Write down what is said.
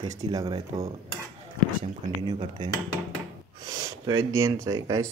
Tasty लग रहा है, तो इसे हम कंटिन्यू करते हैं। तो at the end guys.